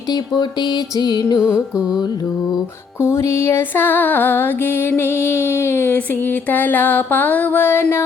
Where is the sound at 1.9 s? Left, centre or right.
Left.